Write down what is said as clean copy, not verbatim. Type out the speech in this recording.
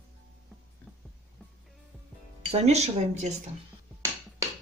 Замешиваем тесто.